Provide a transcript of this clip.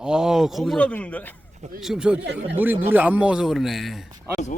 거기서 오그라드는데. 지금 저 물이 안 먹어서 그러네.